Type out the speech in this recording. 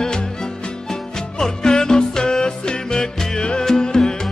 Porque no sé si me quiere.